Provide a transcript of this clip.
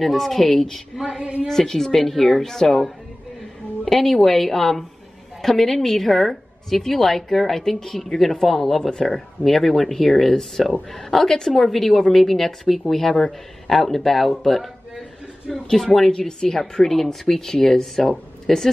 In this cage since she's been here. So anyway, come in and meet her. See if you like her. I think you're going to fall in love with her. I mean, everyone here is. So I'll get some more video over maybe next week when we have her out and about, but just wanted you to see how pretty and sweet she is. So this is